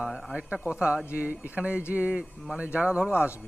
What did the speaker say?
আরেকটা কথা যে এখানে যে মানে যারা ধরো আসবে।